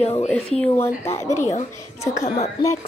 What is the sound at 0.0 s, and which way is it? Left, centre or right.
Speech, left.